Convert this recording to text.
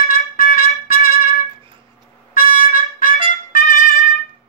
(no speech)